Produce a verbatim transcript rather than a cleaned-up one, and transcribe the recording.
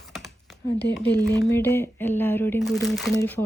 അതെ, വല്യമ്മയുടെ എല്ലാവരോടെയും കൂടി നിൽക്കുന്നൊരു.